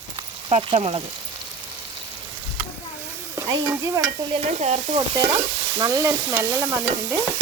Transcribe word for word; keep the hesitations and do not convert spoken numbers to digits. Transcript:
പച്ചമുളക്. ആ ഇഞ്ചി വെളുത്തുള്ളിയെല്ലാം ചേർത്ത് കൊടുത്തേരം നല്ലൊരു സ്മെല്ലെല്ലാം വന്നിട്ടുണ്ട്.